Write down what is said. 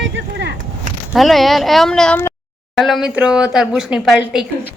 હાલો યાર, એ અમને અમને. હાલો મિત્રો, તરબૂચની પાર્ટી.